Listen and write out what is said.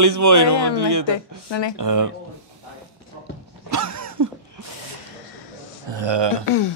Olisi voinut, Voi mutta hemmetti. No niin.